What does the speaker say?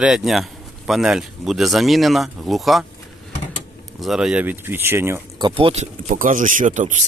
Передня панель буде замінена, глуха. Зараз я відчиню капот і покажу, що тут.